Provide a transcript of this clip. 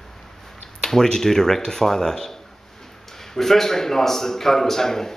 What did you do to rectify that? We first recognised that Coda was having